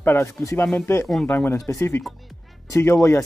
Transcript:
para exclusivamente un rango en específico. Si yo voy a